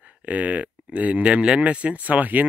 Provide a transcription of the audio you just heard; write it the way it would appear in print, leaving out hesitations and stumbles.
nemlenmesin. Sabah yeni.